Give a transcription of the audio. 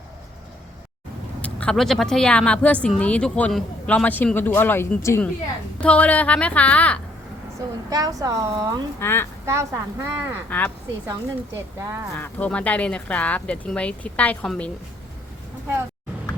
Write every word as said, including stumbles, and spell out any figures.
ขับรถจากพัทยามาเพื่อสิ่งนี้ทุกคนลองมาชิมกันดูอร่อยจริง ๆ โทรเลยค่ะแม่ค้า ศูนย์เก้าสอง ฮะ เก้าสามห้า ครับ สี่สองหนึ่งเจ็ดจ้า อ่าโทรมาได้เลยนะครับ เดี๋ยวทิ้งไว้ที่ใต้คอมเมนต์ น้องแพรว